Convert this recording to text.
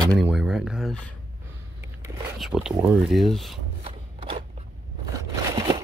Anyway, right, guys? That's what the word is.